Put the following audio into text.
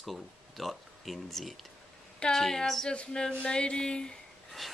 School.nz. I have this new lady.